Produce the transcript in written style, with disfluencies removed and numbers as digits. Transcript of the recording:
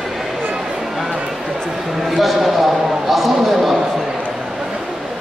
東方朝乃山。